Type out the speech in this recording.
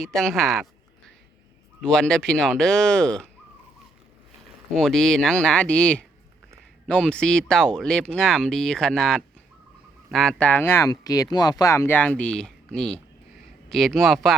อีกต่างหาก ด่วนเด้อพี่น้องเด้อ หูดีหนังหนาดี นมสีเต้าเล็บงามดีขนาด หน้าตางามเกรดงัวฟาร์มอย่างดี นี่ เกรดงัวฟาร์ม